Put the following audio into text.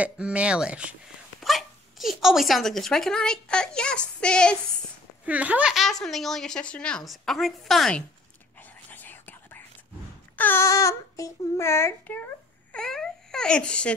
Malish. What? He always sounds like this, right, Kanade? Yes, sis. How about I ask something only your sister knows? All right, fine. A murder? It's